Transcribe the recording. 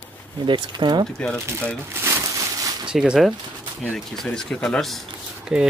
ये देख सकते हैं आप, बहुत ही प्यारा सूट आएगा। ठीक है सर। ये देखिए सर इसके कलर्स।